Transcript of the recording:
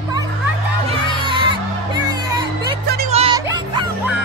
Period. Period. Big 21. Big 21.